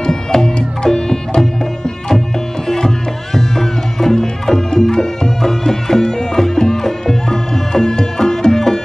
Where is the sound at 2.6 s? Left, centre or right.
Centre.